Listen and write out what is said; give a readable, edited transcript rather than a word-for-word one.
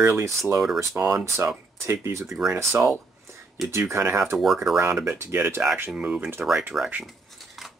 Really slow to respond, so take these with a grain of salt. You do kind of have to work it around a bit to get it to actually move into the right direction.